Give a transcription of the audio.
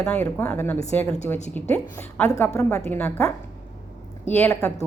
தான் இருக்கும். அதை நம்ம சேகரித்து வச்சுக்கிட்டு அதுக்கப்புறம் பார்த்திங்கனாக்கா ஏலக்காய்.